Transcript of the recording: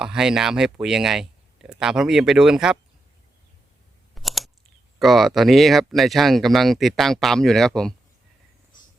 ให้น้ำให้ปุ๋ยยังไง เดี๋ยวตามพระเอียมไปดูกันครับ ก็ตอนนี้ครับนายช่างกำลังติดตั้งปั๊มอยู่นะครับผม